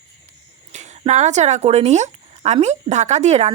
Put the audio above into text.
নাড়াচাড়া করে নিয়ে আমি ঢাকা দিয়ে রান্না।